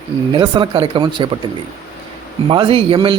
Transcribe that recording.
నిరసన కార్యక్రమం చేపట్టింది. మాజీ ఎమ్మెల్యే.